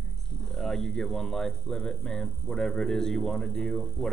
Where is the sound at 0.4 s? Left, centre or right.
Centre.